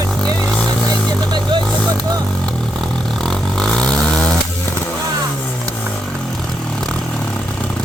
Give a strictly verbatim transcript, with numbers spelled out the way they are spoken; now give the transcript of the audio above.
કેવી રીતના થાય છે તમે જોઈ શકો છો. વાહ.